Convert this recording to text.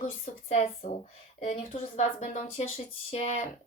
Sukcesu. Niektórzy z Was będą cieszyć się.